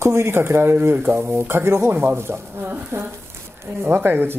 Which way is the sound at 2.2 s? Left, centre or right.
Right.